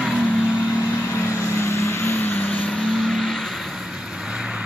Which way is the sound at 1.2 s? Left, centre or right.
Left.